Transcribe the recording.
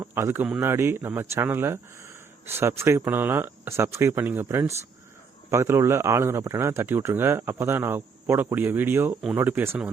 அதுக்கு முன்னாடி நம்ம சேனலை சப்ஸ்கிரைப் பண்ணலாம், சப்ஸ்கிரைப் பண்ணிங்க ஃப்ரெண்ட்ஸ். பக்கத்தில் உள்ள ஆளுங்கிற பட்டனை தட்டி விட்ருங்க. அப்போ தான் நான் போடக்கூடிய வீடியோ உங்கள் நோட்டிஃபிகேஷன்.